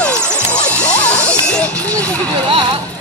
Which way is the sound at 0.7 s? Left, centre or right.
Centre.